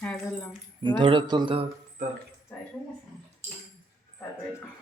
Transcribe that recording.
হ্যাঁ, ধরলাম। ধরে তুলতে হবে। তাই হয়ে গেছে। তারপরে।